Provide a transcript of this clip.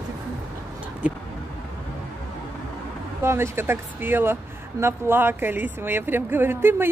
Ланочка так спела, наплакались мы. Я прям говорю, ты моя.